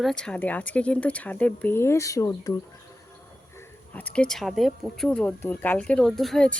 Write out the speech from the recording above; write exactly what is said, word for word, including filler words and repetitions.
ছাদে আজকে কিন্তু ছাদে বেশ রোদ্দুর, আজকে ছাদে প্রচুর রোদ্দুর। কালকে রোদ্দুর হয়েছে।